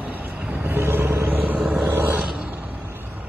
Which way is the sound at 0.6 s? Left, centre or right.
Right.